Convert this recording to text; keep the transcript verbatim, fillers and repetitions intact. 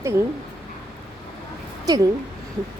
จึง จึง